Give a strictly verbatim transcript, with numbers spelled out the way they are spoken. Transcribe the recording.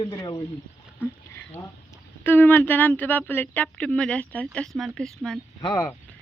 तुम्ही म्हणता ना आमच्या बापूला टॅपटॅप मध्ये असतात, चष्मान फिस्मान. हा.